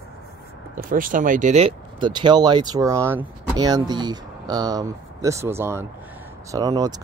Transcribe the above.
The first time I did it, the tail lights were on and the this was on. So I don't know what's